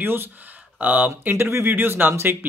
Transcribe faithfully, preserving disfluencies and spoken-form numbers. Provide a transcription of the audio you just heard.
Videos interview videos नाम से एक।